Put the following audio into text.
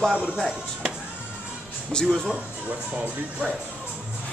Bottom of the package. You see where it's from? West Palm Beach. Right.